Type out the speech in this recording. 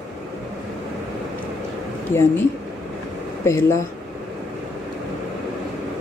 यानी पहला।